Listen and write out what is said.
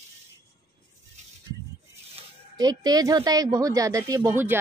एक तेज होता है, एक बहुत ज़्यादा, तो ये बहुत ज़्यादा।